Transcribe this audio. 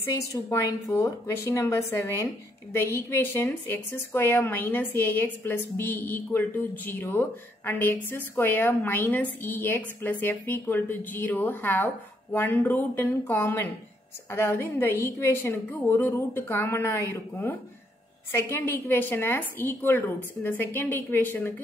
Exercise 2.4, question number 7. If the equations x square minus ax plus b equal to 0 and x square minus ex plus f equal to 0 have one root in common, அதாவது இந்த ஈக்குவேஷனுக்கு ஒரு root காமனாக இருக்கும். Second equation has equal roots. இந்த second ஈக்குவேஷனுக்கு